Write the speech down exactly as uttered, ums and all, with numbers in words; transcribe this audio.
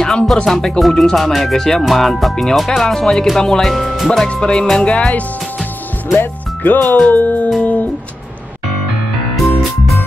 Nyamber sampai ke ujung sana ya guys ya. Mantap ini. Oke, langsung aja kita mulai bereksperimen guys. Let's go.